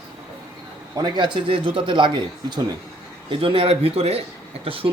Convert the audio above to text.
অনেকে আছে যে জুতাতে লাগে পিছনে, এই জন্য এরা ভিতরে একটা সুন্দর।